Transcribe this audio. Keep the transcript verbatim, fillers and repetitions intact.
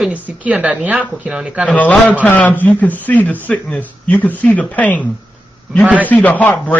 Unachojisikia ndani yako kinaonekana And a lot of usoni mwako. Times you can see the sickness, you can see the pain, you can see the heartbreak.